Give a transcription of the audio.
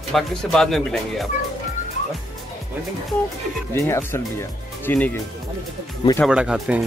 बाकी से बाद में मिलेंगे आप। ये हैं अफसल भैया, चीनी के मीठा बड़ा खाते हैं।